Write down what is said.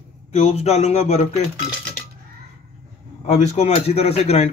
Cubes डालूंगा बर्फ़ के। अब इसको मैं अच्छी तरह से ग्राइंड।